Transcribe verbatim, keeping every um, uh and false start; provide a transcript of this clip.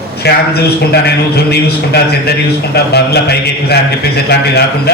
Fan చూసుకుంటా, నేను చున్నీ చూసుకుంటా, చెద్దరి చూసుకుంటా, బంగ్లా పైకి ఎక్కుతా అని చెప్పేసి ఇట్లాంటివి కాకుండా.